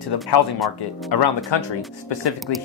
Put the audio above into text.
To the housing market around the country, specifically